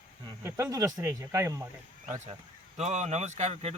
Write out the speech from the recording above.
કે તંદુરસ્ત રહે છે કાયમ માટે. અચ્છા, તો નમસ્કાર ખેડૂત.